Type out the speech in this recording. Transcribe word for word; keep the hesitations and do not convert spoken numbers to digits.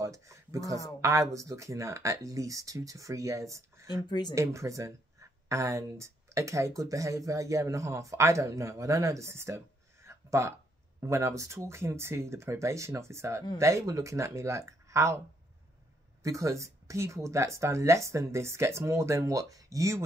Because Wow. I was looking at at least two to three years In prison. in prison. And okay, good behavior, year and a half. I don't know. I don't know the system. But when I was talking to the probation officer, Mm. they were looking at me like, how? Because people that's done less than this gets more than what you